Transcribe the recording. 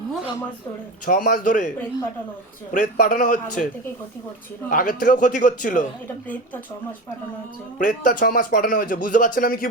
6 মাস ধরে। 6 মাস ধরে প্রেত পাঠানো হচ্ছে। প্রেত পাঠানো হচ্ছে। আগের থেকেই ক্ষতি করছিল। আগের থেকেও ক্ষতি করছিল। এটা প্রেতটা 6 মাস পাঠানো হচ্ছে। প্রেতটা 6 মাস পাঠানো হয়েছে। বুঝতে পারছেন আমি কি?